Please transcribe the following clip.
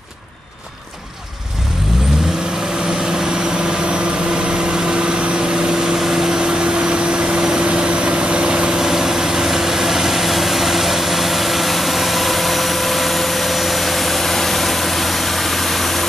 (no speech)